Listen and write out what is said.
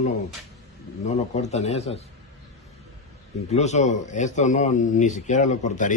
No lo cortan esas. Incluso esto no, ni siquiera lo cortaría.